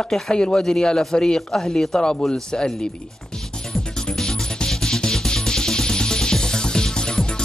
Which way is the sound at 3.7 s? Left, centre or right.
Centre.